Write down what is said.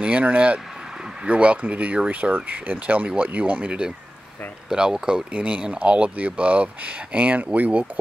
The internet, you're welcome to do your research and tell me what you want me to do. Right. But I will quote any and all of the above, and we will